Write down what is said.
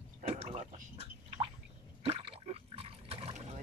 Ano na ba?